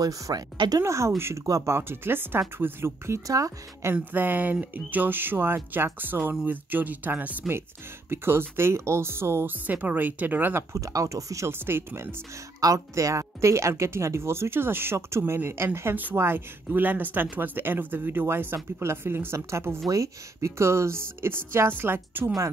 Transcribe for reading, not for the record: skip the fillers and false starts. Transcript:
Boyfriend. I don't know how we should go about it. Let's start with Lupita and then Joshua Jackson with Jodie Turner-Smith, because they also separated, or rather put out official statements out there. They are getting a divorce, which is a shock to many, and hence why you will understand towards the end of the video why some people are feeling some type of way, because it's just like 2 months.